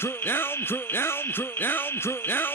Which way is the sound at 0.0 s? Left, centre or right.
Left.